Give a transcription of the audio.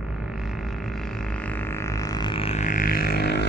(no speech)